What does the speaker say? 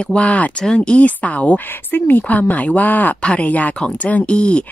ว่าเจิ้งอี้เสา ซึ่งมีความหมายว่าภรรยาของเจิ้งอี้